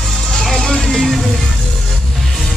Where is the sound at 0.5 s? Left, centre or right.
Centre.